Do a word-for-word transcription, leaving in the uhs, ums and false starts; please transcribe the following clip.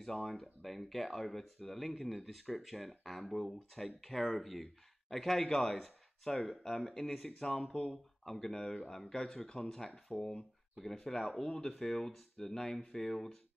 Designed, then get over to the link in the description and we'll take care of you. Okay guys, so um, in this example, I'm gonna um, go to a contact form. We're gonna fill out all the fields, the name field,